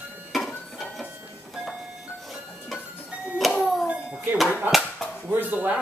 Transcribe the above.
No. Okay, where's the last?